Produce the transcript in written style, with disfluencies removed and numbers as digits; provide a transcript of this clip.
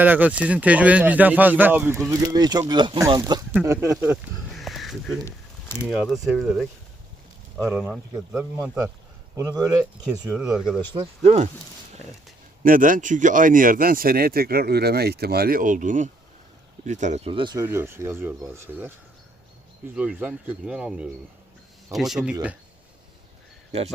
Alakalı sizin tecrübeniz bizden Ne diyeyim fazla. abi, kuzu göbeği çok güzel bir mantar. Bütün dünyada sevilerek aranan, tüketilen bir mantar. Bunu böyle kesiyoruz arkadaşlar. Değil mi? Evet. Neden? Çünkü aynı yerden seneye tekrar üreme ihtimali olduğunu literatürde söylüyor, yazıyor bazı şeyler. Biz de o yüzden kökünden almıyoruz bunu. Ama çok Kesinlikle. güzel.